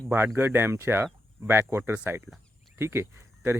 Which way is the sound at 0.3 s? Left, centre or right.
Right.